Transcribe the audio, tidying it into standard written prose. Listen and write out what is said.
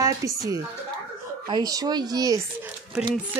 Записей. А еще есть принцесса.